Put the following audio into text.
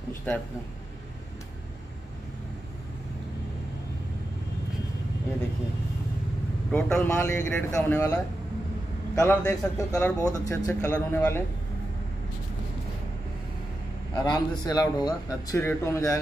इस टाइप का। ये देखिए टोटल माल ए ग्रेड का होने वाला है। कलर देख सकते हो, कलर बहुत अच्छे अच्छे कलर होने वाले हैं। आराम से सेल आउट होगा, अच्छी रेटों में जाएगा।